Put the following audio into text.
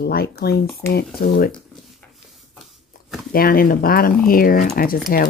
Light clean scent to it. Down in the bottom here, I just have